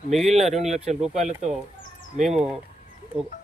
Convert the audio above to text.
మిగిలిన 2 లక్షల రూపాయలతో మేము.